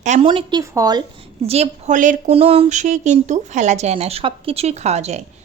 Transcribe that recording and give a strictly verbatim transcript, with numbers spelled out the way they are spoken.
এমন একটি ফল যে ফলের কোনো অংশেই কিন্তু ফেলা যায় না, সব কিছুই খাওয়া যায়।